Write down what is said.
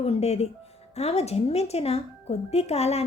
ఉండేది. ఆమె జన్మించిన కొద్ది కాలానికి.